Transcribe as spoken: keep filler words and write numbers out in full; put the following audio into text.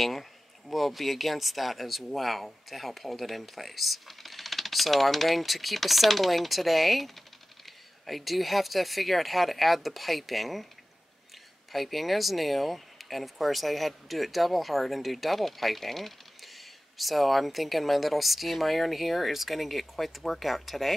Will be against that as well to help hold it in place. So I'm going to keep assembling today. I do have to figure out how to add the piping. Piping is new, and of course I had to do it double hard and do double piping. So I'm thinking my little steam iron here is gonna get quite the workout today.